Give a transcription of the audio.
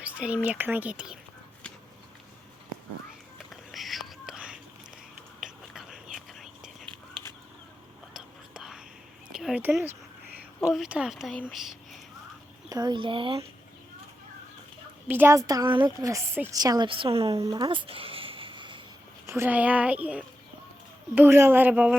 Göstereyim, yakına gideyim. Bakalım şurada. Dur bakalım, yakına gidelim. O da burada. Gördünüz mü? O bir taraftaymış. Böyle. Biraz dağınık burası. İnşallah bir sorun olmaz. Buralara babam.